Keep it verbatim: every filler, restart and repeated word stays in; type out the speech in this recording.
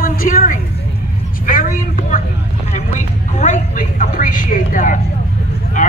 Volunteering. It's very important, and we greatly appreciate that.